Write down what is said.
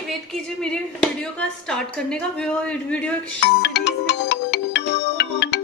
Wait कीजिए मेरी video का स्टार्ट करने का। वीडियो एक सीरीज में।